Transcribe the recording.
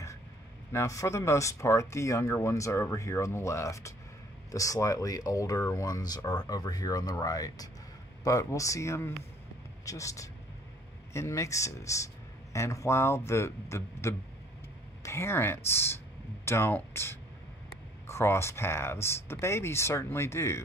Now, for the most part, the younger ones are over here on the left. The slightly older ones are over here on the right. But we'll see them just in mixes. And while the parents don't cross paths, the babies certainly do.